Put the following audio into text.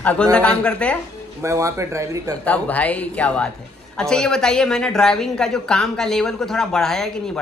आप कौन सा काम करते हैं? मैं वहाँ पे ड्राइवरी करता हूँ। भाई क्या बात है। अच्छा ये बताइए, मैंने ड्राइविंग का जो काम का लेवल को थोड़ा बढ़ाया कि नहीं?